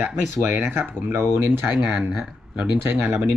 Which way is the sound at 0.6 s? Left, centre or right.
Right.